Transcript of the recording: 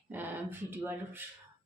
Video আর।